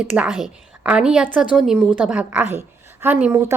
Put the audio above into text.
घेतला आहे आणि याचा जो निमुळता भाग आहे हा निमुळता.